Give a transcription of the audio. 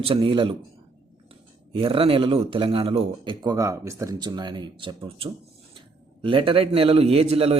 నేలలు, ఎర్ర నేలలు తెలంగాణలో ఎక్కువగా విస్తరించున్నాయని చెప్పవచ్చు. లేటరైట్ నేలలు ఏ జిల్లాలో